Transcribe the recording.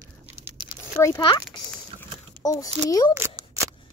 Three packs, all sealed.